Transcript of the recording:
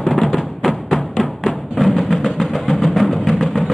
(no speech)